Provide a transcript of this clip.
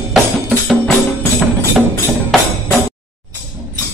(no speech)